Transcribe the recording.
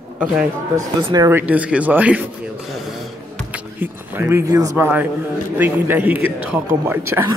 Okay, let's narrate this kid's life. Yeah, what's up, bro? He begins by thinking that he can talk on my channel.